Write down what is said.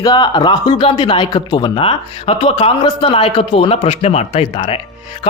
ರಾಹುಲ್ ಗಾಂಧಿ ನಾಯಕತ್ವವನ್ನ ಅಥವಾ ಕಾಂಗ್ರೆಸ್ನ ನಾಯಕತ್ವವನ್ನ ಪ್ರಶ್ನೆ ಮಾಡ್ತಾ ಇದ್ದಾರೆ.